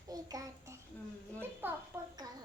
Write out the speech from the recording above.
ಈ ಕಾಟೆ. ನೋಡಿ. Purple colour.